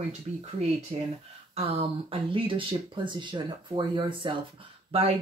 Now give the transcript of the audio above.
Going to be creating a leadership position for yourself by